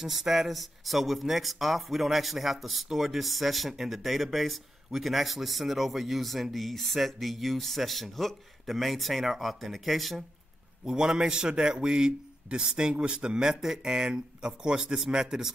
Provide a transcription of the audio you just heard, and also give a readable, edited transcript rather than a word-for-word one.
Status. So with NextAuth, we don't actually have to store this session in the database. We can actually send it over using the useSession hook to maintain our authentication. We want to make sure that we distinguish the method, and of course this method is